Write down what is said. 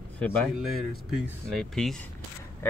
Say bye. See you later. Peace. Late peace.